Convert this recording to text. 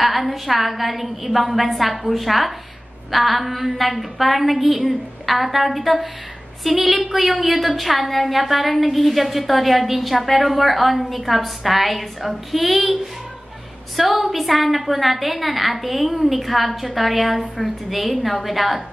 Ano siya, galing ibang bansa po siya. Tawag dito, sinilip ko yung YouTube channel niya, parang nag-hijab tutorial din siya, pero more on niqab styles, okay? So, umpisahan na po natin ang ating niqab tutorial for today. Now, without